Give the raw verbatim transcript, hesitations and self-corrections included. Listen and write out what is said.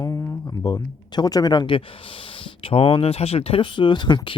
한번 최고점이란 게 저는 사실 테조스는.